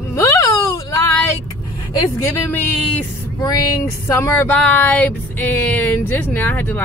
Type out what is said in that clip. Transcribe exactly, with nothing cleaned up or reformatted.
Mood, like it's giving me spring summer vibes, and just now I had to like.